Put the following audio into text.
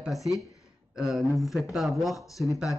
Passé. Ne vous faites pas avoir, ce n'est pas.